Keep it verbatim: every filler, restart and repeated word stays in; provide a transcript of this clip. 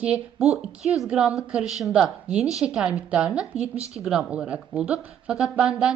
Ki bu iki yüz gramlık karışımda yeni şeker miktarını yetmiş iki gram olarak bulduk. Fakat benden